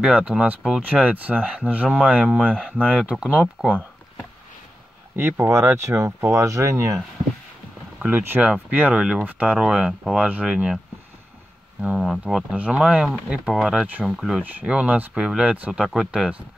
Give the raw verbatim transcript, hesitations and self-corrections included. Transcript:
Ребят, у нас получается, нажимаем мы на эту кнопку и поворачиваем в положение ключа в первое или во второе положение. Вот, вот нажимаем и поворачиваем ключ. И у нас появляется вот такой тест.